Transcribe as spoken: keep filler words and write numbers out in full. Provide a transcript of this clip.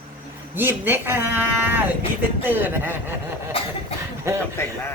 ยิ้มเนี่ยค่ะพี่เป็นตื่นนะ ต้องแต่งหน้า